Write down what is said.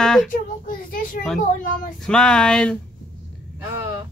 Picture mo because there's rainbow on Mama's. Smile! Oh.